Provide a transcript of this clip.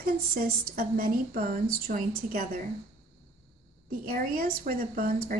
Consist of many bones joined together. The areas where the bones are